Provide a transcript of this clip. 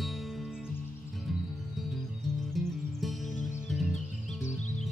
(no speech)